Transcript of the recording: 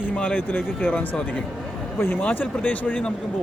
ഹിമാലയത്തിലേക്ക് കയറാൻ സാധിക്കും. അപ്പോൾ ഹിമാചൽ പ്രദേശ് വഴി നമുക്ക്.